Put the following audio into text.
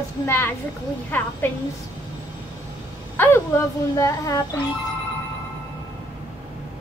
Magically happens. I love when that happens.